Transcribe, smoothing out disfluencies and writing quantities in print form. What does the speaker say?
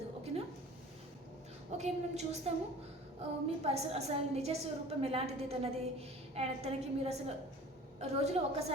ఓకేనా? ఓకే, మనం చూస్తాము మీ పర్సన్ అసలు నిజ స్వరూపం ఎలాంటిది తనది, అండ్ తనకి మీరు అసలు రోజులో ఒక్కసారి.